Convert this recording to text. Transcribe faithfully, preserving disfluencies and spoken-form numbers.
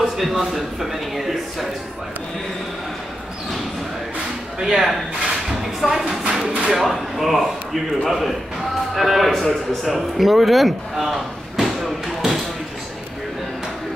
In London for many years, so this is like. So, but yeah, excited to see what you got. Oh, you're gonna love it. I'm quite excited myself. What are we doing? Um, so you want somebody just sitting here then?